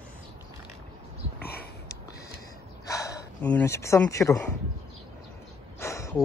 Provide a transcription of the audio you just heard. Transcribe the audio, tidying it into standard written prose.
오늘은 13km.